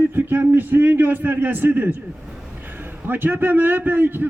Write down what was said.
Tükenmişliğin göstergesidir. AKP-MHP.